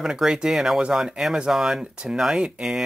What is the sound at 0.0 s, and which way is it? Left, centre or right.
Speech, centre.